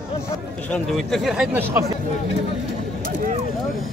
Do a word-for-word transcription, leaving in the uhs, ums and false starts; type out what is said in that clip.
اش غندوي؟ حتى حيدنا الشقف.